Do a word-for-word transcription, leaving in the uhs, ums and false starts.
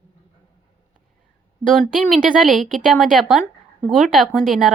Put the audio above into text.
दोन तीन मिनिटे झाले की त्यामध्ये आपण गूळ टाकून देणार.